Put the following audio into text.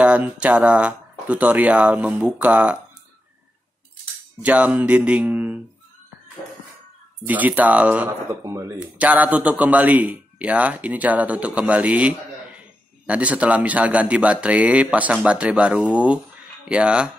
Cara tutorial membuka jam dinding digital. Cara tutup kembali. Cara tutup kembali ya, ini cara tutup kembali. Nanti setelah misal ganti baterai, pasang baterai baru ya.